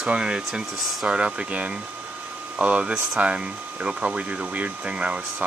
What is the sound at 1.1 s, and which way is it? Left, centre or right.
Speech, right.